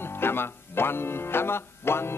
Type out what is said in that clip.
Hammer, one hammer, one.